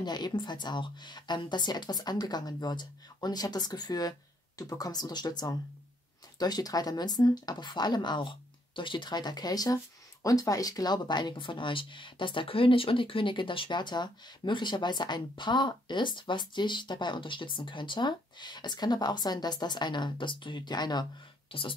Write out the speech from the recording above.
Ja ebenfalls auch, dass hier etwas angegangen wird. Und ich habe das Gefühl, du bekommst Unterstützung. Durch die drei der Münzen, aber vor allem auch durch die drei der Kelche. Und weil ich glaube bei einigen von euch, dass der König und die Königin der Schwerter möglicherweise ein Paar ist, was dich dabei unterstützen könnte. Es kann aber auch sein, dass das eine, dass die eine, dass das